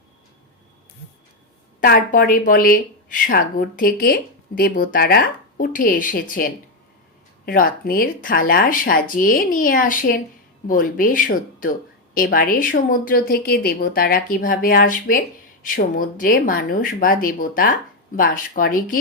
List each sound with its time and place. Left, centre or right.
1.8 s speech: left